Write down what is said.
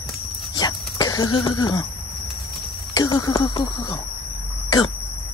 Yeah, go, go, go, go, go. Go, go, go, go, go, go, go. Go.